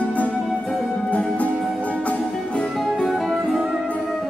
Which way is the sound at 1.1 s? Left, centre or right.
Left.